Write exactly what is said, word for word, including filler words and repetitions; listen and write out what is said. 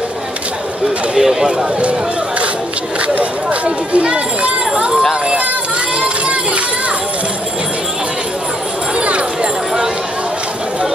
ရမယ်။